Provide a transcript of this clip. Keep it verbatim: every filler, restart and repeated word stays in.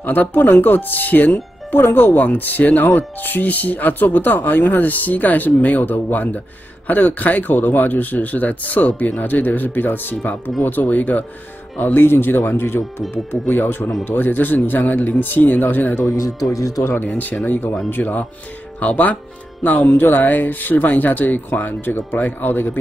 啊，它不能够前，不能够往前，然后屈膝啊，做不到啊，因为它的膝盖是没有得弯的。它这个开口的话，就是是在侧边啊，这点是比较奇葩。不过作为一个啊 Legion 级的玩具，就不不不不要求那么多。而且这是你想想看，零七年到现在都已经是都已经是多少年前的一个玩具了啊？好吧，那我们就来示范一下这一款这个 Blackout 的一个变。